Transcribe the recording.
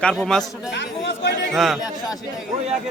কার্পো মাছ। হ্যাঁ।